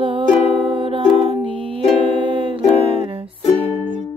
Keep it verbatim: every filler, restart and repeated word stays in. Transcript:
Lord on the earth, let us sing.